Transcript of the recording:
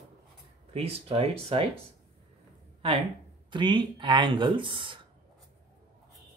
Three straight sides and three angles.